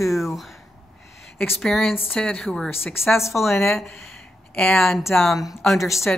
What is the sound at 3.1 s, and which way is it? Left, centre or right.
Speech, left.